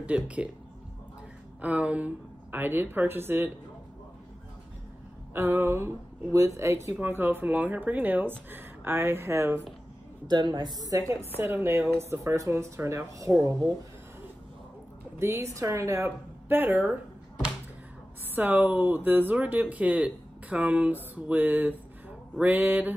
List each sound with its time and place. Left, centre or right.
0.0 s speech: centre
1.6 s speech: centre
5.3 s speech: right
10.2 s a woman's voice: right
10.9 s speech: right
11.3 s speech: right
15.1 s speech: right
16.4 s speech: right
18.3 s speech: right